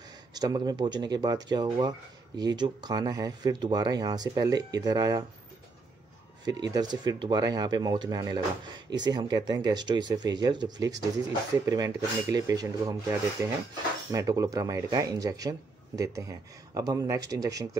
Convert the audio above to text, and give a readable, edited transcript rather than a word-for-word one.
Stomach में पहुंचने के बाद क्या हुआ, ये जो खाना है फिर दोबारा यहाँ से पहले इधर आया, फिर इधर से फिर दोबारा यहाँ पे माउथ में आने लगा। इसे हम कहते हैं gastroesophageal reflux disease. इससे प्रिवेंट करने के लिए पेशेंट को हम क्या देते हैं, मेटोक्लोप्रामाइड का इंजेक्शन देते हैं। अब हम नेक्स्ट इंजेक्शन की।